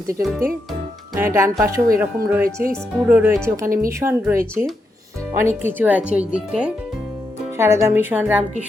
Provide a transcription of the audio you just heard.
চলতে ডান পাশেও এরকম রয়েছে, স্কুলও রয়েছে, ওখানে মিশন রয়েছে, অনেক কিছু আছে ওই দিকটায়। সারদা মিশন, রামকৃষ্ণ।